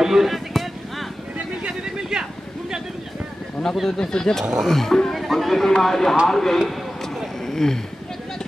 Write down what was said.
उनकी टीम आज हार गई।